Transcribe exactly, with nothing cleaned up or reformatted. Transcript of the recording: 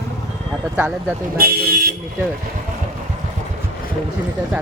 आता चालत जातोय बाहेर दोनशे मीटर, दोनशे मीटर. चालत.